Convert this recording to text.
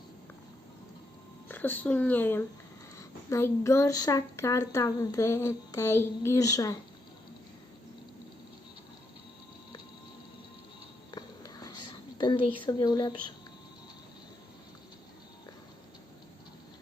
Po prostu nie wiem. Najgorsza karta w tej grze. Będę ich sobie ulepszył.